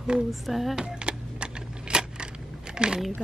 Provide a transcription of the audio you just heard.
Close that. And then you